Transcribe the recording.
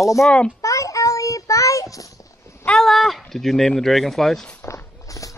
Hello, Mom. Bye, Ellie. Bye, Ella. Did you name the dragonflies?